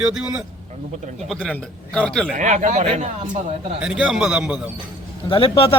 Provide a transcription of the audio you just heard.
23 32 correct അല്ലേ? എനിക്ക് 50 50 50. എന്തായാലും ഇപ്പൊ.